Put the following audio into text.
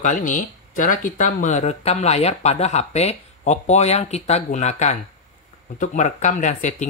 Kali ini, cara kita merekam layar pada HP Oppo yang kita gunakan. Untuk merekam dan setting.